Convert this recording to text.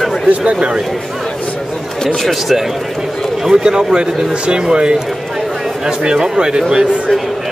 This BlackBerry. Interesting. And we can operate it in the same way as we have operated with.